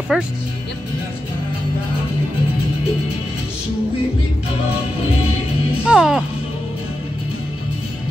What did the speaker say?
First? Yep. Oh.